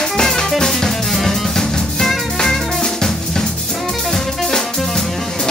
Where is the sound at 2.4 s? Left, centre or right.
Centre.